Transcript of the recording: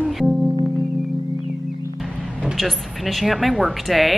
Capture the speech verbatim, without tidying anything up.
Just finishing up my work day.